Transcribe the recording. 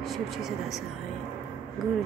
शिव जी सदा सहाय, गुरु।